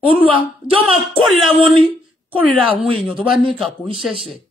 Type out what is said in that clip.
Olúwa jọ máa kórìíra wọn ní kórìíra àwọn èèyàn tó bá ní ìkà kò ń ṣẹ̀ṣẹ̀.